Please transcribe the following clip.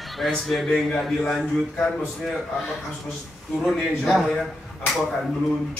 PSBB nggak dilanjutkan, maksudnya apa, kasus-kasus turun ya, insya Allah ya. Aku akan meluncur.